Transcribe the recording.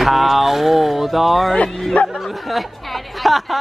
How old are you?